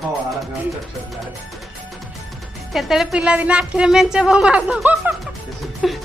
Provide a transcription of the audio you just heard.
କେତେବେଳେ ପିଲାଦିନ ଆଖିରେ ମେଞ୍ଚେ ବୋଉ ମାରିଦବ।